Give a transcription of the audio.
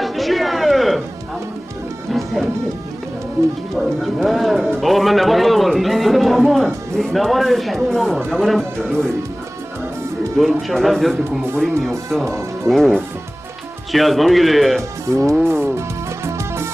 چیه؟ بابا من نوار ندارم. مامان نوارش کو مامان؟ نوارم دور گوشم. زیاد تکون بخوری میفته. نمیفته. چی از ما می‌گیره؟